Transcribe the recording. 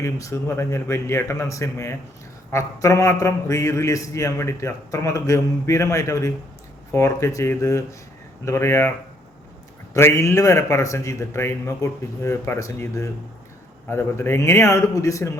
Films എന്ന് പറഞ്ഞു കഴിഞ്ഞാൽ വല്യേട്ടൻ എന്ന സിനിമയെ അത്രമാത്രം റീ റിലീസ് ചെയ്യാൻ വേണ്ടിയിട്ട് അത്രമാത്രം ഗംഭീരമായിട്ട് അവർ 4K ചെയ്ത്, എന്താ പറയുക, ട്രെയിനിൽ വരെ പരസ്യം ചെയ്ത്, ട്രെയിനിന്മേൽ കൊട്ടി പരസ്യം ചെയ്ത്, അതേപോലെ തന്നെ എങ്ങനെയാണ് ഒരു പുതിയ സിനിമ.